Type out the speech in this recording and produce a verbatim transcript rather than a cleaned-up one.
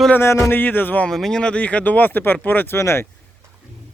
Толя, мабуть, не їде з вами. Мені треба їхати до вас тепер порад свиней.